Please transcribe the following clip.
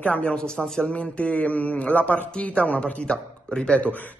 Cambiano sostanzialmente la partita, una partita, ripeto,